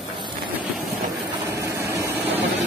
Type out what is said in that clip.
(no speech)